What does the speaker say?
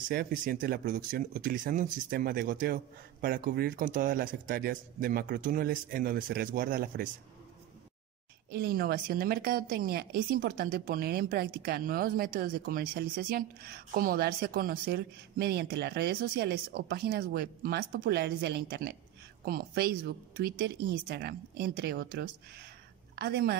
Sea eficiente la producción utilizando un sistema de goteo para cubrir con todas las hectáreas de macrotúneles en donde se resguarda la fresa. En la innovación de mercadotecnia es importante poner en práctica nuevos métodos de comercialización, como darse a conocer mediante las redes sociales o páginas web más populares de la Internet, como Facebook, Twitter e Instagram, entre otros. Además,